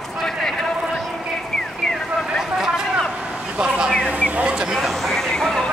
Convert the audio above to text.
今さ、ピッチャー見た。